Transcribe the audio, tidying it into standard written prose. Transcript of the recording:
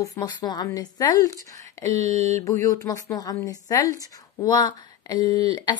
مصنوعة من الثلج، البيوت مصنوعة من الثلج.